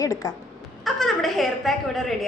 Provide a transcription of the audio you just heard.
എടുക്കാം. അപ്പോൾ നമ്മുടെ ഹെയർ പാക്ക് ഇവിടെ റെഡി.